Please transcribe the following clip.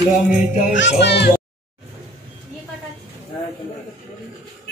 মেটায় সব।